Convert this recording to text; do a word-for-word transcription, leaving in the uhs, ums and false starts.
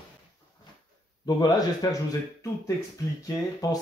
Donc voilà, j'espère que je vous ai tout expliqué. Pensez